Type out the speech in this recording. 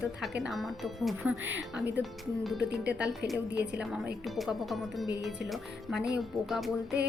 তো থাকে না, আমার তো খুব, আমি তো দুটো তিনটে তাল ফেলেও দিয়েছিলাম, আমার একটু পোকা পোকা মতন বেরিয়েছিল। মানে পোকা বলতে।